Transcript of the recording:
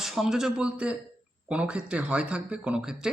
সংযোজক বলতে কোনো ক্ষেত্রে হয় থাকবে, কোনো ক্ষেত্রে।